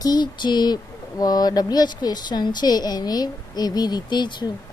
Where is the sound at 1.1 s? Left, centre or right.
Left.